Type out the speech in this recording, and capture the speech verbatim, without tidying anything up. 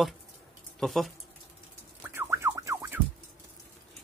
Tor, tor.